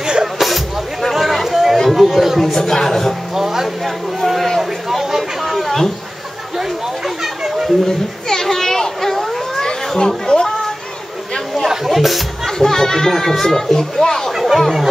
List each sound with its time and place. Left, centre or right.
0.0 s music: centre
1.1 s chatter: centre
1.9 s a sound: centre
2.5 s a sound: centre
3.3 s music: centre
3.8 s a sound: centre
7.4 s a sound: centre
8.3 s children playing: centre
9.7 s chatter: centre
11.6 s chatter: centre
12.5 s speech: centre
14.3 s chatter: centre